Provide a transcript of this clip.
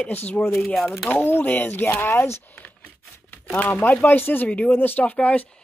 This is where the gold is, guys. My advice is, if you're doing this stuff, guys,